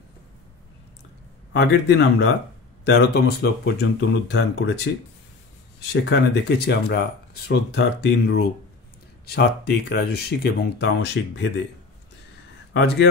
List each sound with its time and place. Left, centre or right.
1.5 s speech: left
5.8 s speech: left
9.8 s speech: left
12.7 s speech: left